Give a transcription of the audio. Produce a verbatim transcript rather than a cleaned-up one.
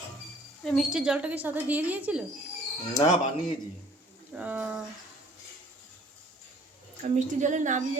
মিষ্টির জলটা কি সাথে দিয়ে দিয়েছিল? না, বানিয়েছি। আর মিষ্টি জলে না ভিজে।